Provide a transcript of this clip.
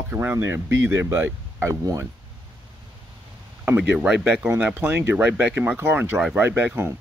Around there and be there and be like, I won. I'm going to get right back on that plane, get right back in my car, and drive right back home.